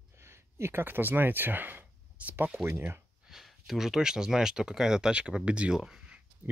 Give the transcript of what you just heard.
И как-то, знаете, спокойнее. Ты уже точно знаешь, что какая-то тачка победила.